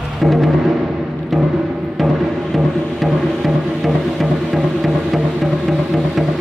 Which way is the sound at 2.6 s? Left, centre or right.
Centre.